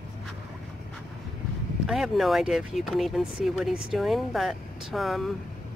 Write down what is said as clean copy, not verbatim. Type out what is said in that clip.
I have no idea if you can even see what he's doing, but.